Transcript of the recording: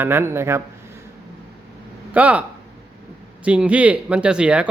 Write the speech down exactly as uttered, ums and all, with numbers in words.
ณนั้นนะครับ ก็ สิ่งที่มันจะเสีย